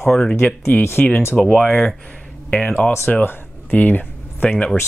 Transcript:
Harder to get the heat into the wire, and also the thing that we're